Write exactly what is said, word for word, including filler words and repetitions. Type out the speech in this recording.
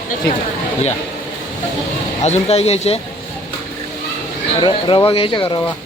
ठीक आहे, या. अजून काय घ्यायचे? र रवा घ्यायचा का रवा?